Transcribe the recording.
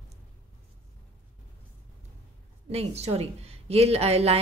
नहीं सॉरी, ये लायन।